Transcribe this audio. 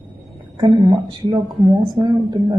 కానీ మనిషిలో ఒక మోసమే ఉంటుంది.